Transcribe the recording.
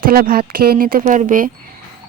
থালা ভাত খেয়ে নিতে পারবে।